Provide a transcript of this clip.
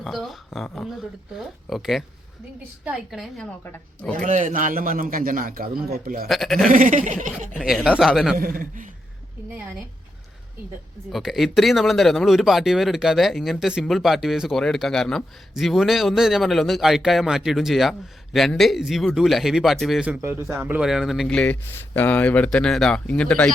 എടുത്തോ, ഒന്ന് ഇതെടുത്തോ. ഓക്കെ. ഇത് എനിക്ക് ഇഷ്ടായിക്കണേ, ഞാൻ നോക്കട്ടെ. നമ്മള് നാലെണ്ണം പറഞ്ഞ നമുക്ക് അഞ്ചെണ്ണം ആക്കാം, അതൊന്നും കുഴപ്പമില്ല. ഏതാ സാധനം? പിന്നെ ഞാന് ഇത്. ഓക്കെ, ഇത്രയും നമ്മൾ എന്താ പറയുക, നമ്മൾ ഒരു പാർട്ടി വെയർ എടുക്കാതെ ഇങ്ങനത്തെ simple party wears കുറേ എടുക്കാൻ കാരണം ജിവുവിനെ ഒന്ന് ഞാൻ പറഞ്ഞല്ലോ, ഒന്ന് അഴുക്കായ മാറ്റിയിടും ചെയ്യാം. രണ്ട്, ജിവു ഇടൂല heavy party wears. ഇപ്പോൾ ഒരു സാമ്പിൾ പറയുകയാണെന്നുണ്ടെങ്കിൽ ഇവിടെ തന്നെ ഇതാ ഇങ്ങനത്തെ ടൈപ്പ്.